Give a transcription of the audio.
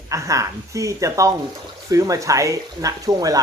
อาหารที่จะต้องซื้อมาใช้ณช่วงเวลา